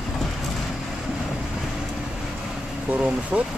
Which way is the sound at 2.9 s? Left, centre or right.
Centre.